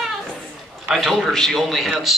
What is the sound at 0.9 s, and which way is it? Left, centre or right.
A woman's voice, centre.